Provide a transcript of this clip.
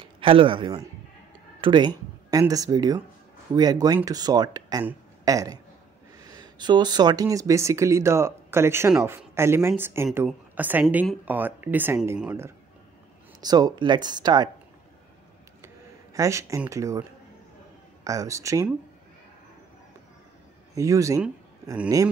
Hello everyone. Today in this video we are going to sort an array. So sorting is basically the collection of elements into ascending or descending order. So let's start. Hash include iostream using a name.